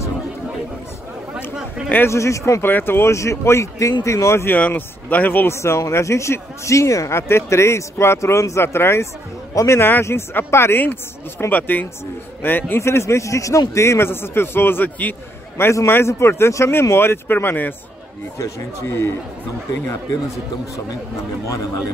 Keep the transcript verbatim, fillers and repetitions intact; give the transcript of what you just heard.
De trinta e dois. É, a gente completa hoje oitenta e nove anos da Revolução, né? A gente tinha até três, quatro anos atrás homenagens a parentes dos combatentes, né? Infelizmente a gente não tem mais essas pessoas aqui, mas o mais importante é a memória que permanece. E que a gente não tenha apenas e tão somente na memória, na lembrança.